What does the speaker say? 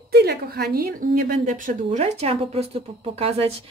Tyle, kochani, nie będę przedłużać, chciałam po prostu pokazać.